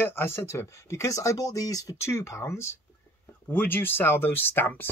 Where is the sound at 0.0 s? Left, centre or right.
Left.